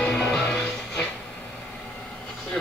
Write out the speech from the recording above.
Clear.